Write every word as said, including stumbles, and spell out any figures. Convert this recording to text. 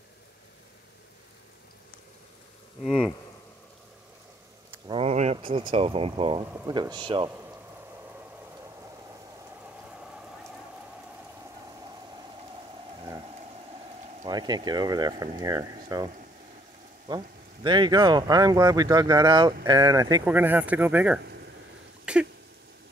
Mm. All the way up to the telephone pole. Look at the shelf. Yeah. Well, I can't get over there from here, so, well, there you go. I'm glad we dug that out, and I think we're gonna have to go bigger.